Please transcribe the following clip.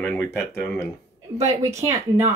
And we pet them and... But we can't not.